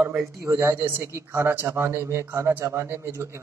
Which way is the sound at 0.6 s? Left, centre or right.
Right.